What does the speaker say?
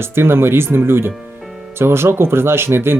Частинами різним людям. Цього ж року в призначений день.